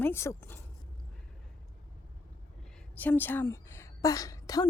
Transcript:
ไม่สุก ช่ำๆปะเท่า